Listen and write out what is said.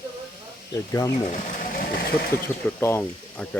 এই গ্রাম্য ছোট্ট ছোট্ট টং আকার।